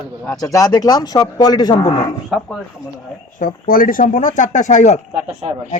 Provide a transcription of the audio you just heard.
আচ্ছা, যা দেখলাম সব কোয়ালিটি সম্পূর্ণ। সব কোয়ালিটি সম্পূর্ণ ভাই। সব কোয়ালিটি সম্পূর্ণ, চারটা শাহিওয়াল। চারটা সাহেব।